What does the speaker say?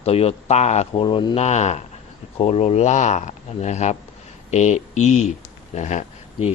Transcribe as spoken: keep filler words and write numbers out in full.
Toyota Corona Corolla นะครับ AE นะฮะนี่